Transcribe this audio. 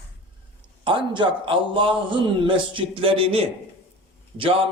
Ancak Allah'ın mescitlerini,